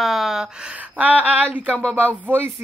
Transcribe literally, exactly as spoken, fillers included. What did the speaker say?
Ah, ah, likambo ya bavoice.